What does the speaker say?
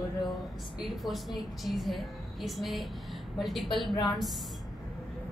और speed force में एक चीज़ है कि इसमें मल्टीपल ब्रांड्स।